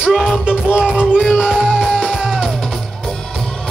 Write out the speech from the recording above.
From the Bong Wheeler!